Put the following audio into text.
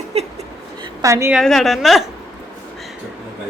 पाणी घाल झाडांना. चपला.